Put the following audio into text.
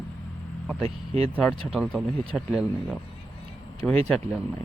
आता हे झाड छाटायला चालू, हे छाटलेलं नाही झाड किंवा हे छाटलेलं नाही.